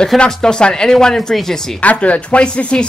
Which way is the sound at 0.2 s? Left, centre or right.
Left.